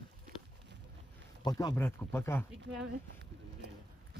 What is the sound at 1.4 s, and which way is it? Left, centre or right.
Speech, centre.